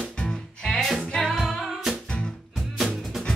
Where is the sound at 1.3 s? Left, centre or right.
Centre.